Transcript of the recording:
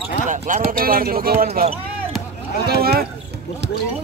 Klaro kay ba lugawan ba? Lugaw ha?